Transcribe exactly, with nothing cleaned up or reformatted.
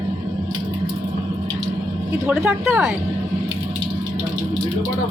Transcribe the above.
কি ধরে থাকতে হয়?